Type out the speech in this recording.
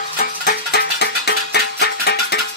(no speech)